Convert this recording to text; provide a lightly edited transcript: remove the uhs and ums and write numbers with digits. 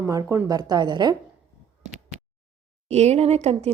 ಮಾಡ್ಕೊಂಡು ಬರ್ತಾ ಇದ್ದಾರೆ. ಏಳನೇ ಕಂತಿನ.